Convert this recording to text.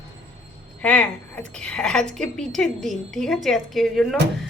হ্যাঁ, আজকে পিঠের দিন, ঠিক আছে? আজকে ওই জন্য।